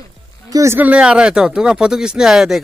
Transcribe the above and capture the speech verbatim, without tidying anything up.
क्यों स्कूल नहीं आ रहा है? तो तुमका फोटो खींचने आया देखो।